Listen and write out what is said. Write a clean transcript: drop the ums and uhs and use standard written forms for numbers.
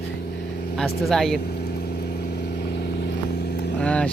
আস্তে আস্তে আইয়ের।